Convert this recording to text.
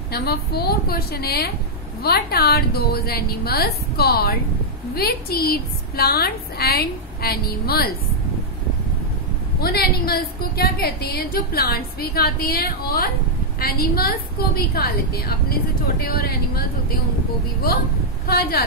Number 4 question है, what are those animals called which eats plants and animals? उन animals को क्या कहते हैं जो प्लांट्स भी खाते हैं और एनिमल्स को भी खा लेते हैं, अपने से छोटे और एनिमल्स होते हैं उनको भी वो खा जाते।